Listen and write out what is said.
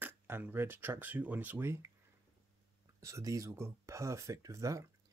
and red tracksuit on its way. So these will go perfect with that.